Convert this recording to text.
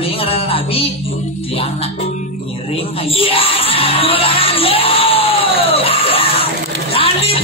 Beli ngrereh rabi, tiang nak ngiring ayo. Yes! Tepuk tangan, yo! Jani